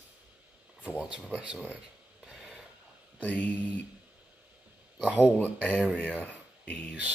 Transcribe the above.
for want of a better word. The whole area is